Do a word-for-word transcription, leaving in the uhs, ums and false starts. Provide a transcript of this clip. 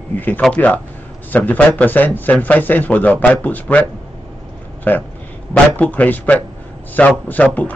You can calculate out seventy-five percent, seventy-five cents for the buy put spread. Sorry, buy put credit spread, sell sell put.